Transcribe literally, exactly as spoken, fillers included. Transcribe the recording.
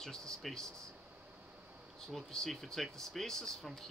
Just the spaces. So look, you see, if you take the spaces from here.